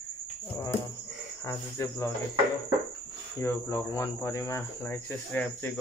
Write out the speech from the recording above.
आज चाहिँ भ्लग यति हो। यो भ्लग मन परेमा लाइक सब्सक्राइब चाहिँ।